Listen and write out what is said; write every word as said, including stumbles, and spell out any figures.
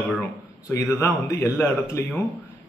விழும். ஸோ இதுதான் வந்து எல்லா இடத்துலையும்.